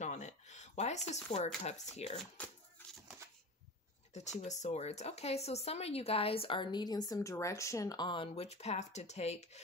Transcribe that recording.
On it. Why is this Four of Cups here? The Two of Swords. Okay, so some of you guys are needing some direction on which path to take.